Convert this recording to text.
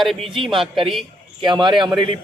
બીજી માંગ કરી કે અમારે અમરેલી.